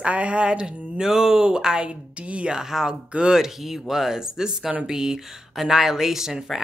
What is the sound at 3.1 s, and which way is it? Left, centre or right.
Speech, right.